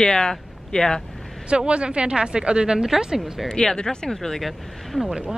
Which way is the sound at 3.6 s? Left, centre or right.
Centre.